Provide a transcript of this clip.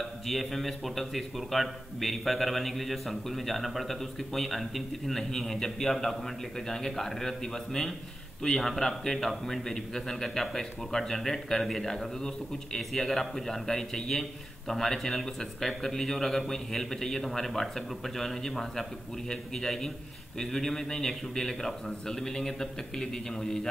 GFMS portal से score card verify करवाने के लिए जो संकुल में जाना पड़ता है तो उसकी कोई अंतिम तिथि नहीं है। जब भी आप डॉक्यूमेंट लेकर जाएंगे कार्यरत दिवस में तो यहाँ पर आपके डॉक्यूमेंट वेरिफिकेशन करके आपका score card generate कर दिया जाएगा। तो दोस्तों कुछ ऐसी अगर आपको जानकारी चाहिए तो हमारे चैनल को सब्सक्राइब कर लीजिए और अगर कोई हेल्प चाहिए तो हमारे व्हाट्सएप ग्रुप पर ज्वाइन होइए, वहाँ से आपकी पूरी हेल्प की जाएगी। तो इस वीडियो में इतना ही, नेक्स्ट वीडियो लेकर आपसे जल्द मिलेंगे, तब तक के लिए दीजिए मुझे इजाज़त।